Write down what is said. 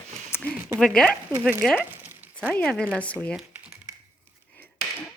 Uwaga, uwaga. Co ja wylosuję?